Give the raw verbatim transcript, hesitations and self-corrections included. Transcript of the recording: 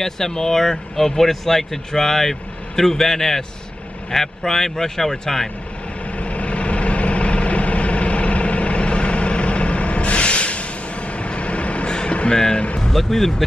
S M R of what it's like to drive through Van Ness at prime rush hour time. Man, luckily the, the